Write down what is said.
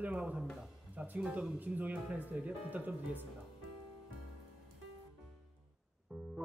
촬영하고 합니다. 자, 지금부터 그럼 김송현 피아니스트에게 부탁 좀 드리겠습니다.